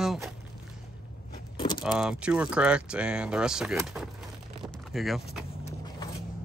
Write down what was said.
Out. Two are cracked and the rest are good. Here you go.